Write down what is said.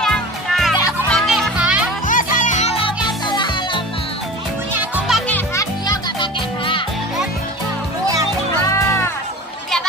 Aku pakai H. Oh, salah alamat, salah alamat. Punya aku pakai H, dia nggak pakai H. Dia.